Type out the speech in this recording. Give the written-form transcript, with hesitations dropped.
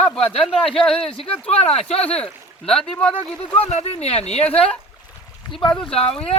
ભજન રાખ્યો છે, શીખર ચો રાખ્યો છે? નદીમાં તો કીધું ચો નદી નેની છે, એ બાજુ જાવ.